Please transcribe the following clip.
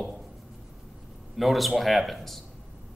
Notice what happens.